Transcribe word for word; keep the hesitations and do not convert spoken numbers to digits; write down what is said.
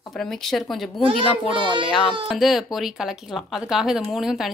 அப்புறம் மிக்சர், கொஞ்சம் பூந்திலாம் போடுவோம் இல்லையா, வந்து பொரி கலக்கிக்கலாம். அதுக்காக இதை மூணையும் தனி.